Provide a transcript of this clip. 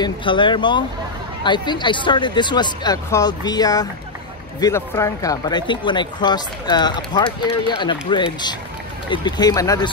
In Palermo, I think I started, this was called Via Villafranca, but I think when I crossed a park area and a bridge, it became another